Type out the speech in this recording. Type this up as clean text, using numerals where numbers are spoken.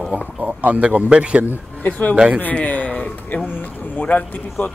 Donde convergen. Eso es un mural típico.